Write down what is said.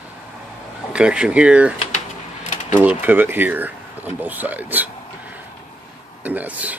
Connection here, and a little pivot here on both sides. And that's